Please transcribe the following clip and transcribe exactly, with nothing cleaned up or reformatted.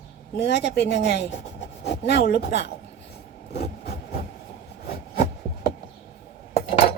เนื้อจะเป็นยังไง เน่าหรือเปล่า